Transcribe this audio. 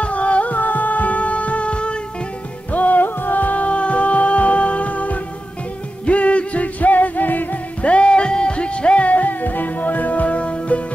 Oy, oy. Gül tükendi, ben tükendim oy.